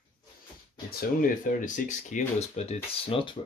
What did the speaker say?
It's only 36 kilos, but it's not